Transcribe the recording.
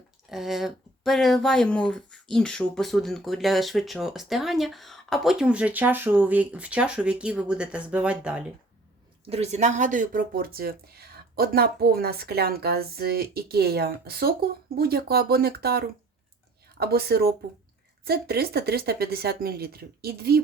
Переливаємо в іншу посудинку для швидшого остигання, а потім вже в чашу, в якій ви будете збивати далі. Друзі, нагадую пропорцію. Одна повна склянка з Ікея соку будь-якого або нектару, або сиропу. Це 300-350 мл. І дві